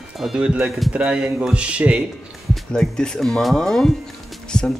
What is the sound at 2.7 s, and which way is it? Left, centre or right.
Speech, centre.